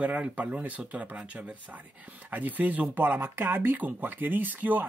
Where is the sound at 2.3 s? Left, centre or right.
Right.